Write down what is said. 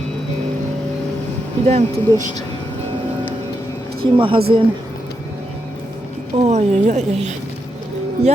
Йдемо туди ще. В ті магазини. Ой-ой-ой.